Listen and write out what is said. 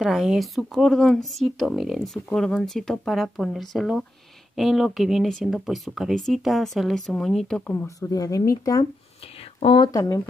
Trae su cordoncito, miren, su cordoncito para ponérselo en lo que viene siendo pues su cabecita, hacerle su moñito como su diademita, o también.